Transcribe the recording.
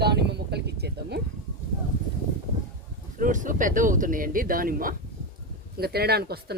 దానిమ్మ మొక్కలకి ఇచ్చేద్దాము. ఫ్రూట్స్ పెద్దవి అవుతున్నాయండి దానిమ్మ, ఇంకా తినడానికి వస్తున్నాయి.